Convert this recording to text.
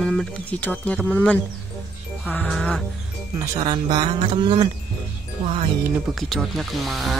Teman-teman, bekicotnya teman-teman. Wah, penasaran banget teman-teman. Wah, ini bekicotnya kemana?